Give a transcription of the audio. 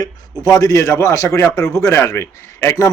উপাধি দিয়ে যাব, আশা করি আপনার উপকারে আসবে। 1 নম্বর।